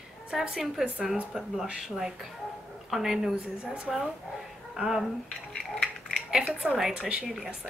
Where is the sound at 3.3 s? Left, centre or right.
Centre.